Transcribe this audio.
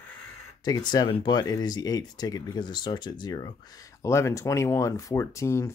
Ticket 7, but it is the 8th ticket because it starts at 0. 11, 21, 14,